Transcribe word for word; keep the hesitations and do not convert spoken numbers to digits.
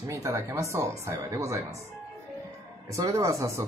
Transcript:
みいただけますと幸いでございます。それでは早速。